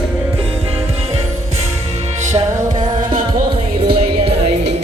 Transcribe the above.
ชาวนาขอให้รวยใหญ่